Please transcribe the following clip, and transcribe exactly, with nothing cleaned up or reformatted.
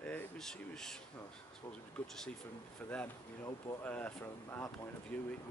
Uh, it was, it was. Well, I suppose it was good to see from for them, you know. But uh, from our point of view, it.